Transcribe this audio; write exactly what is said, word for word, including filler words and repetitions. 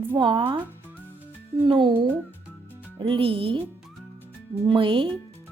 Ва, ну, лі, ми.